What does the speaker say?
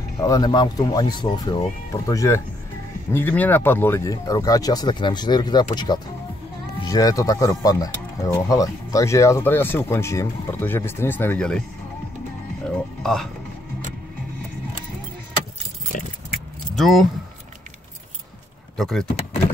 Ale nemám k tomu ani slov, jo, protože nikdy mě nenapadlo, lidi, Rokáči asi taky nemusíte roky teda počkat, že to takhle dopadne, jo, hele, takže já to tady asi ukončím, protože byste nic neviděli, jo, a jdu do krytu.